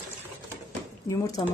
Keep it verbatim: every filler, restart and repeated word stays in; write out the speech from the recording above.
Yumurtamı.